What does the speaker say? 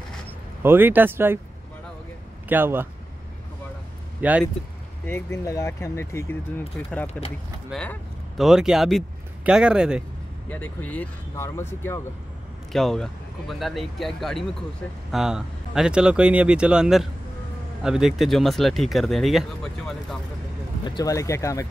हो गई test drive? बड़ा हो गया। क्या हुआ यार, एक दिन लगा के हमने ठीक की थी, तुमने फिर ख़राब कर दी। मैं तो और क्या, अभी क्या कर रहे थे? यार देखो ये नॉर्मल से क्या होगा, क्या होगा? देखो बंदा लेके आया गाड़ी में खुश है। हाँ अच्छा चलो कोई नहीं, अभी चलो अंदर, अभी देखते जो मसला ठीक करते हैं, ठीक है? बच्चों वाले काम करते हैं। बच्चों वाले क्या काम है?